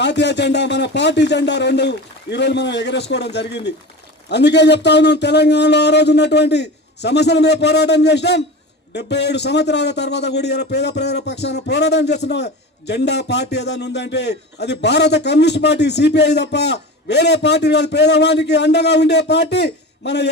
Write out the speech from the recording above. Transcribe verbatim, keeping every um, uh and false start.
జాతీయ జెండా, మన పార్టీ జెండా రెండు ఈరోజు మనం ఎగరేసుకోవడం జరిగింది. అందుకే చెప్తా ఉన్నాం, తెలంగాణలో ఆ రోజు ఉన్నటువంటి సమస్యల మీద పోరాటం చేసినాం. డెబ్బై ఏడు సంవత్సరాల తర్వాత కూడా ఇలా పేద ప్రజల పక్షాన పోరాటం చేస్తున్న జెండా పార్టీ ఏదైనా ఉందంటే అది భారత communist party CPI తప్ప వేరే పార్టీ కాదు. పేదవానికి అండగా ఉండే పార్టీ మన.